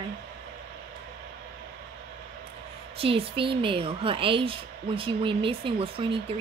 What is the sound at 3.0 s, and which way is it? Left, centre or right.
A woman's voice, right.